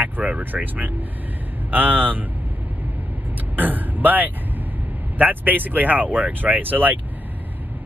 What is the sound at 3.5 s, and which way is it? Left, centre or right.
Speech, right.